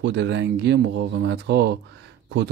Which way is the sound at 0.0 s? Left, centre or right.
Right.